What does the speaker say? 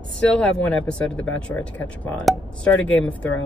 Still have one episode of The Bachelorette to catch up on. Started Game of Thrones.